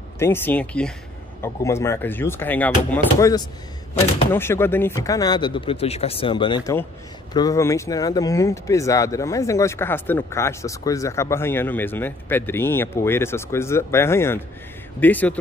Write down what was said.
Tem sim aqui algumas marcas de uso, carregava algumas coisas, mas não chegou a danificar nada do protetor de caçamba, né? Então, provavelmente não é nada muito pesado, era mais negócio de ficar arrastando caixa, essas coisas acaba arranhando mesmo, né? Pedrinha, poeira, essas coisas vai arranhando. Desse outro